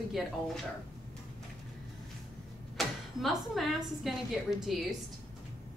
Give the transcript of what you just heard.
We get older. Muscle mass is going to get reduced.